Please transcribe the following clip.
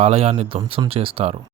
ఆలయాన్ని ధ్వంసం చేస్తారు.